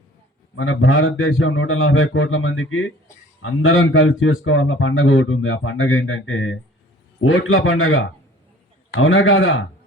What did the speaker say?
మన భారతదేశం 140 కోట్ల మందికి అందరం కలిసి చేసుకోవాల్సిన పండగ ఒకటి ఉంది. ఆ పండగ ఏంటంటే ఓట్ల పండగ. అవునా కాదా?